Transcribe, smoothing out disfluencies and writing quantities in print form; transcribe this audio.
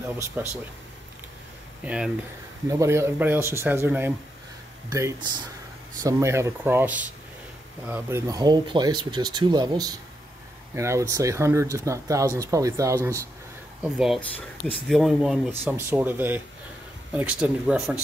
Elvis Presley. And everybody else just has their name, dates. Some may have a cross, but in the whole place, which is two levels, and I would say hundreds, if not thousands, probably thousands of vaults, this is the only one with some sort of an extended reference.